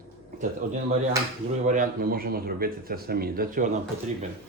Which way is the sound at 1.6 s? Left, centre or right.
Right.